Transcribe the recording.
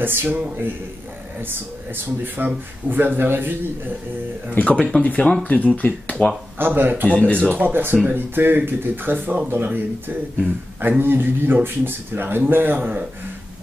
Et elles sont des femmes ouvertes vers la vie. Et complètement différentes toutes les trois. Ah ben, les unes des autres. Trois personnalités qui étaient très fortes dans la réalité. Annie, Lily dans le film, c'était la reine-mère.